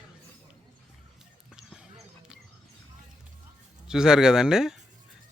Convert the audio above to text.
చూశారు కదండి.